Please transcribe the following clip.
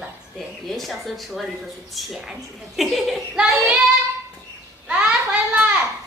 对，因为小时候吃我的都是甜的。老爷，来回来。